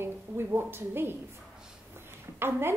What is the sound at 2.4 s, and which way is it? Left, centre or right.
Speech, right.